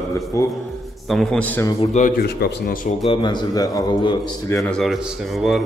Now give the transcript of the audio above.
Bu domofon sistemi burada, giriş qapısından solda, mənzildə ağıllı istiliyə nəzarət sistemi var.